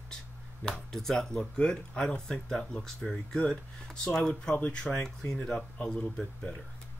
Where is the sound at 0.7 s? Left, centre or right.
Centre.